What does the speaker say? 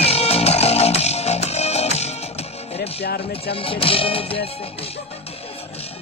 तेरे प्यार में चमके जुगनू जैसे।